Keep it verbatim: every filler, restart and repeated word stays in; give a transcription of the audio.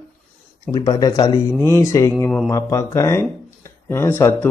Jadi pada kali ini saya ingin memaparkan ya, satu.